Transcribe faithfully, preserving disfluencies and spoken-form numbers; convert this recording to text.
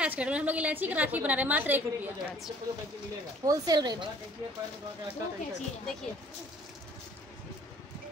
आज के रेट में हम लोग इलायची की राखी बना रहे हैं मात्र एक रुपया, होलसेल रेट। देखिए।